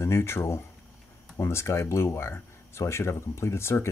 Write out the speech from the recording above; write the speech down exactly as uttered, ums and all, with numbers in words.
The neutral on the sky blue wire. So I should have a completed circuit.